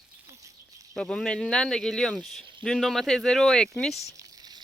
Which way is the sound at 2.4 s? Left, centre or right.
Right.